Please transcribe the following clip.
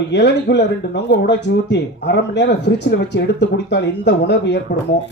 இளநிக்குள்ள ரெண்டு நொங்க உடைச்சு ஊத்தி அரை மணி நேரம் ஃப்ரிட்ஜில் வச்சு எடுத்து குடித்தால் எந்த உணர்வு ஏற்படுமோ?